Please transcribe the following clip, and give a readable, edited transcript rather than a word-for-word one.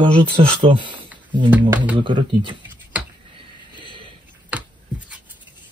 Кажется, что я не могу закоротить.